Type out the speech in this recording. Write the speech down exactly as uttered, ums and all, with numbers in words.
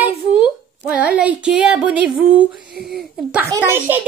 Vous, voilà, likez, abonnez-vous, partagez.